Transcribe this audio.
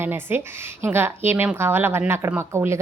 అనేసి. ఇంకా ఏమేమి కావాలో అవన్నీ అక్కడ మా అక్క.